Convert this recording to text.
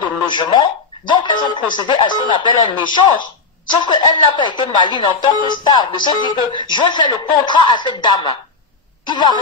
De logement. Donc, elles ont procédé à ce qu'on appelle un échange. Sauf qu'elle n'a pas été maligne en tant que star de se dire que je vais faire le contrat à cette dame qui va.